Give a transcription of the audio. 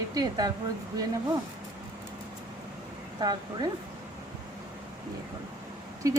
কেটে তারপরে ধুয়ে নেব, তারপরে ইয়ে করব। ঠিক।